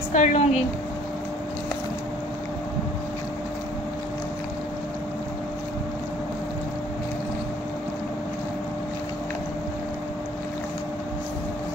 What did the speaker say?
कर लूँगी।